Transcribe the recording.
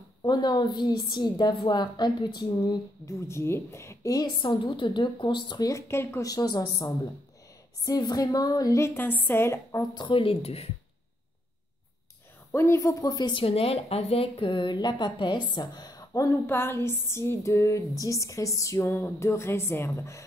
On a envie ici d'avoir un petit nid douillet et sans doute de construire quelque chose ensemble. C'est vraiment l'étincelle entre les deux. Au niveau professionnel, avec la papesse, on nous parle ici de discrétion, de réserve.